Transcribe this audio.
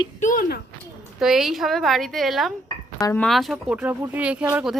একটুও না। তো এই সবে বাড়িতে এলাম, আর মা সব পোটরা পুটরি রেখে আবার কোথায়।